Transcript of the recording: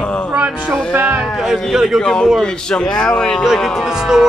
Bro, I'm so bad. Guys, we got to go get more. Get some Yeah, we got to get to the store.